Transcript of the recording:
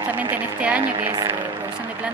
Justamente en este año, que es producción de plantas.